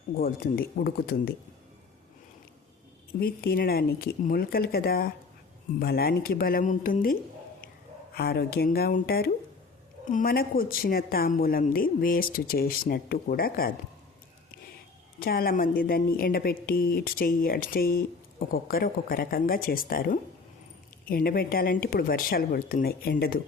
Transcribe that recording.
గోలుతుంది, ఉడుకుతుంది. ఇవి తినడానికి మొలకలు కదా, బలానికి బలం ఉంటుంది, ఆరోగ్యంగా ఉంటారు. మనకు వచ్చిన తాంబూలంది వేస్ట్ చేసినట్టు కూడా కాదు. చాలామంది దాన్ని ఎండబెట్టి ఇటు చెయ్యి అటు చెయ్యి ఒక్కొక్కరు ఒక్కొక్క రకంగా చేస్తారు. ఎండబెట్టాలంటే ఇప్పుడు వర్షాలు పడుతున్నాయి, ఎండదు.